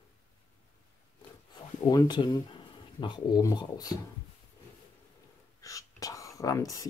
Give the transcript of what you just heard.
Von unten nach oben raus. Stramm ziehen.